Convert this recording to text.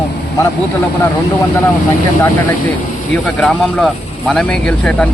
మన బూత్ లోపల 200 సంఖ్యను దాటినట్లయితే ఈ యొక్క గ్రామంలో మనమే గెలిచేటానికి.